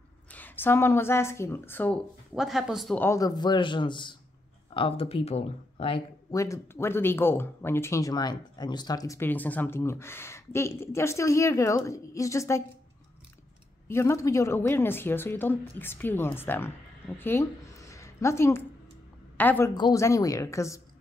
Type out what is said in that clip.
Someone was asking, so what happens to all the versions of the people? Like, where do they go when you change your mind and you start experiencing something new? They're still here, girl. It's just like you're not with your awareness here, so you don't experience them, okay? Nothing ever goes anywhere, because